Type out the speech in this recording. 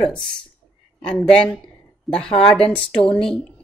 And then the hard and stony.